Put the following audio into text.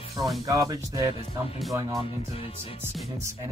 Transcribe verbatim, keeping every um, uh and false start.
Throwing garbage there, there's dumping going on into it, it's, it's, it's, and